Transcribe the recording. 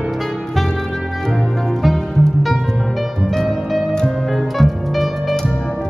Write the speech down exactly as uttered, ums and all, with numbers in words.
(no speech)